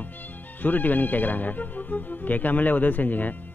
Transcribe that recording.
Surety வேணும்னு கேட்குறாங்க. கேட்காமலே உதவி செஞ்சுங்க.